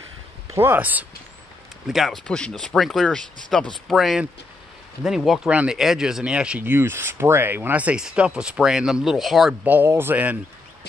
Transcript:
Plus, the guy was pushing the sprinklers, stuff was spraying. And then he walked around the edges and he actually used spray. When I say stuff was spraying, them little hard balls and